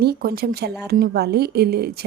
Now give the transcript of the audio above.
కొంచెం చల్లారనివ్వాలి.